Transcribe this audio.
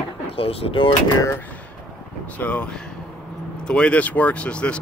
Close the door here. So the way this works is this